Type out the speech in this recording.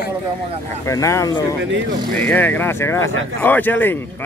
Fernando. Bienvenido. Miguel, gracias, gracias. Oh, Chelín.